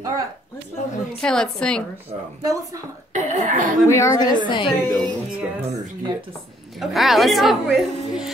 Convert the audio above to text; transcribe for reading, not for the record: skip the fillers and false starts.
All right, let's make a little Okay, let's sing. No, let's not. We are going to sing. Once the hunters get. All right, let's sing. Over with.